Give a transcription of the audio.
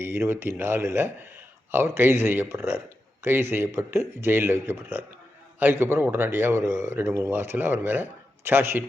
24இல் அவர் கைது செய்யப்படுறார். கைது செய்யப்பட்டு ஜெயிலில் வைக்கப்படுறார். அதுக்கப்புறம் உடனடியாக ஒரு 2-3 மாதத்தில் அவர் மேலே சார்ஜ் ஷீட்.